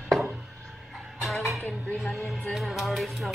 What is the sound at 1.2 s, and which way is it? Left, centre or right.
Music, centre.